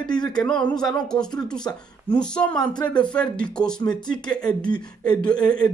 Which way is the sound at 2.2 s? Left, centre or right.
Centre.